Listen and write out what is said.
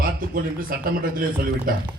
பார்த்துக்கொள் என்று சட்டமன்றத்திலே சொல்லிவிட்டார்.